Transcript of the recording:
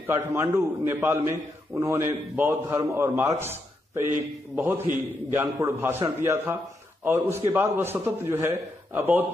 काठमांडू नेपाल में उन्होंने बौद्ध धर्म और मार्क्स पे एक बहुत ही ज्ञानपूर्ण भाषण दिया था और उसके बाद वह सतत जो है बौद्ध।